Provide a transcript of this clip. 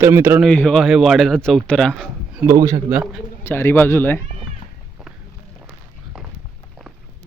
तर मित्रांनो, ह्यो आहे वाड्याचा चौतरा, बघू शकता चारी बाजूला आहे.